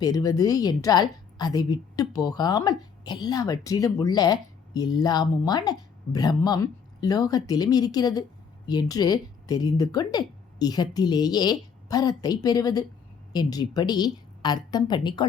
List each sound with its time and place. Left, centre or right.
0.0 s a woman's voice: centre